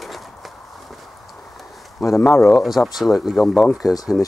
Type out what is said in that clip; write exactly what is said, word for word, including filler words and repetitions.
Where the marrow has absolutely gone bonkers in this.